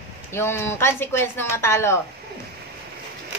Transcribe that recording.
Yung consequence ng matalo.